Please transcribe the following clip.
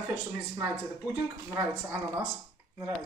Что мне здесь нравится, это пудинг, нравится ананас, нравится.